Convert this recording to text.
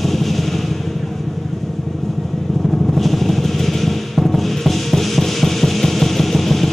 (no speech)